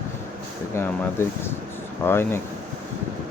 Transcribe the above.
থেকে আমাদের হয় নাকি?